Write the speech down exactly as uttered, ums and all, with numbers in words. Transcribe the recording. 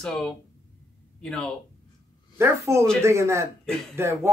So, you know, They're fooling thinking that that.